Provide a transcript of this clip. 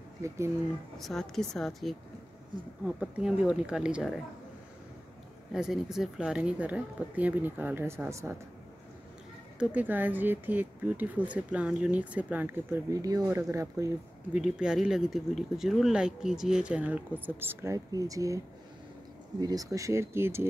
लेकिन साथ के साथ ये पत्तियां भी और निकाली जा रहा है। ऐसे नहीं कि सिर्फ फ्लावरिंग ही कर रहा है, पत्तियां भी निकाल रहा है साथ साथ। तो ओके गाइस, ये थी एक ब्यूटीफुल से प्लांट, यूनिक से प्लांट के ऊपर वीडियो। और अगर आपको ये वीडियो प्यारी लगी तो वीडियो को ज़रूर लाइक कीजिए, चैनल को सब्सक्राइब कीजिए, वीडियोस को शेयर कीजिए।